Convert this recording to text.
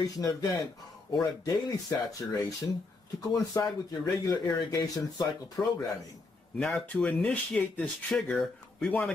Event or a daily saturation to coincide with your regular irrigation cycle programming. Now, to initiate this trigger, we want to